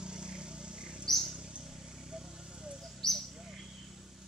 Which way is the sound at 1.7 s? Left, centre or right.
Centre.